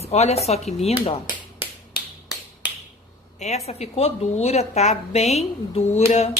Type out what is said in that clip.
Olha só que lindo, ó. Essa ficou dura, tá? Bem dura.